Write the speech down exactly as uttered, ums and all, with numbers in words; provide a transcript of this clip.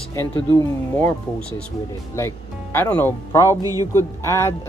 And to do more poses with it. Like, I don't know, probably you could add